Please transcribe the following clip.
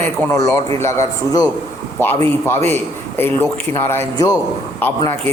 কোনো লটারি লাগার সুযোগ পাবেই পাবে। এই লক্ষ্মীনারায়ণ যোগ আপনাকে।